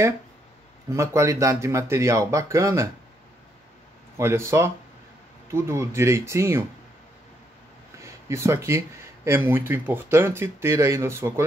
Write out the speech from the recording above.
É uma qualidade de material bacana. Olha só, tudo direitinho. Isso aqui é muito importante ter aí na sua coleção.